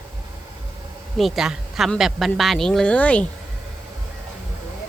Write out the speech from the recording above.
นี่จ้ะทำแบบบานๆเองเลย